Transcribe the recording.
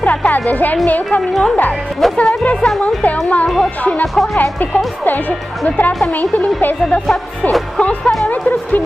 Tratada já é meio caminho andado. Você vai precisar manter uma rotina correta e constante no tratamento e limpeza da sua piscina. Com os parâmetros que